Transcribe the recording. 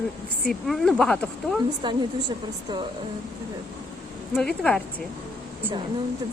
Всі, ну, багато хто. Ми з Танею дуже просто Ми відверті. Да, ну,